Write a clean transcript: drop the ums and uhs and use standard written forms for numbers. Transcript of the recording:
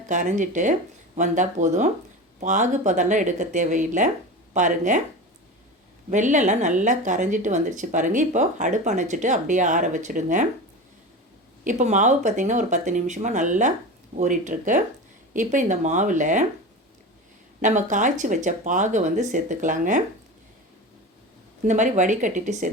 கரைஞ்சிட்டு வந்தால் போதும். பாகு பதெல்லாம் எடுக்க தேவையில்லை. பாருங்கள், வெல்லெல்லாம் நல்லா கரைஞ்சிட்டு வந்துருச்சு பாருங்கள். இப்போ அடுப்பு அணைச்சிட்டு அப்படியே ஆற வச்சுடுங்க. இப்போ மாவு பார்த்திங்கன்னா ஒரு 10 நிமிஷமாக நல்லா ஊறிட்டுருக்கு. இப்போ இந்த மாவில் நம்ம காய்ச்சி வச்ச பாகை வந்து சேர்த்துக்கலாங்க. இந்த மாதிரி வடிகட்டிட்டு.